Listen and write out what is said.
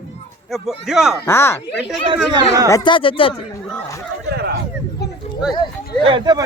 வச்சாச்சு வச்சாச்சு.